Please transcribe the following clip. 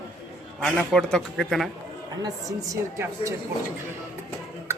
ಅಣ್ಣ ಫೋಟೋ ತಕ್ಕೋಕೈತನ. ಅಣ್ಣ sincere capture.